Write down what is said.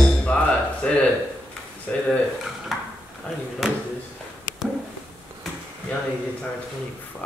5. Say that. Say that. I didn't even notice this. Young nigga just turned 25.